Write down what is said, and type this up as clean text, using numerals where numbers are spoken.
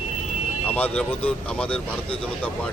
আমাদের ভারতীয় জনতা পার্টি।